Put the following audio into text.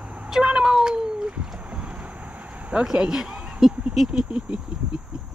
Geronimo! Okay.